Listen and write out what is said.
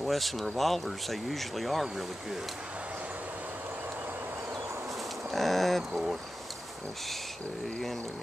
Wesson revolvers, they usually are really good. Ah, boy. Let's see, and we